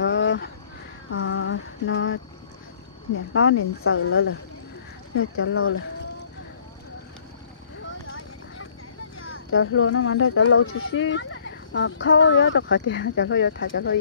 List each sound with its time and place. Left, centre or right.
0.0 s a sound: left
3.3 s speech: left
9.2 s speech: left